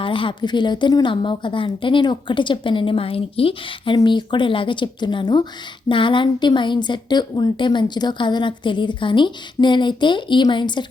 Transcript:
Happy feel అవుతే నువ్వు నమ్మవు కదా అంటే నేను ఒక్కటే చెప్పానండి మా ఆయనకి, అండ్ మీకు కూడా ఇలాగే చెప్తున్నాను. నాలాంటి మైండ్ సెట్ ఉంటే మంచిదో కాదో నాకు తెలియదు, కానీ నేనైతే ఈ మైండ్ సెట్.